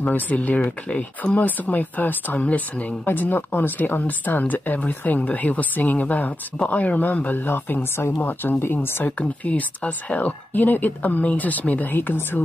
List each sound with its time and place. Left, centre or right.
0.1 s speech: left
9.2 s speech: left